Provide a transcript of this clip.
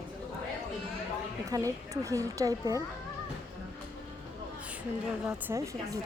এখানে একটু হিল টাইপের সুন্দর আছে।